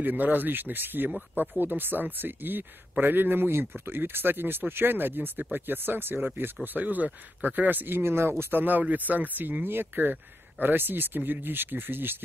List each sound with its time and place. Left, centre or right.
0.0 s speech: right